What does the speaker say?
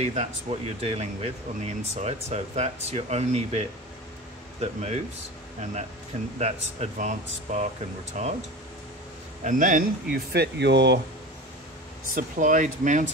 That's what you're dealing with on the inside. So that's your only bit that moves, and that's advanced spark and retard. And then you fit your supplied mounting.